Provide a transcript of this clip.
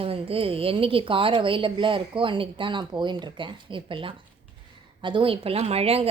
வந்து என்றைக்கு கார் அவைலபிளாக இருக்கோ அன்றைக்கி தான் நான் போயின்ட்டுருக்கேன் இப்போல்லாம். அதுவும் இப்போல்லாம் மழைங்க.